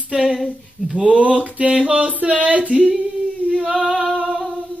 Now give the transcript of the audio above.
Bog te osvetio.